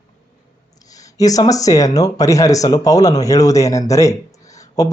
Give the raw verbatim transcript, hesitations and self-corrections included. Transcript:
ಈ ಸಮಸ್ಯೆಯನ್ನು ಪರಿಹರಿಸಲು ಪೌಲನು ಹೇಳುವುದೇನೆಂದರೆ, ಒಬ್ಬ.